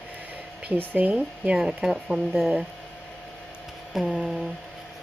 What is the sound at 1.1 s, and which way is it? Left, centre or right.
Speech, right.